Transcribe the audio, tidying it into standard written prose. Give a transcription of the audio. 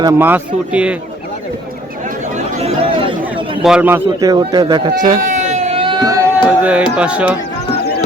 মাছ উঠিয়ে, বল মাছ উঠে উঠে দেখাচ্ছে। ওই যে এই পাশে।